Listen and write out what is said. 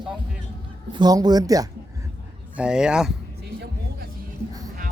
สองผืน สองผืนเตี่ย ไหนเอา สีชมพูกับสีขาว